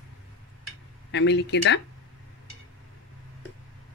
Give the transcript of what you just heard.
اعملي كده.